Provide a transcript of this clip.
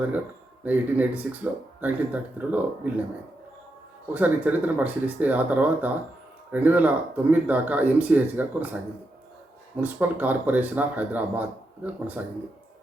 1886లో, 1933లో విలీనమైంది. ఒకసారి చరిత్రను పరిశీలిస్తే ఆ తర్వాత 2009 దాకా ఎంసీహెచ్గా కొనసాగింది. Municipal corporation of హైదరాబాద్గా కొనసాగింది.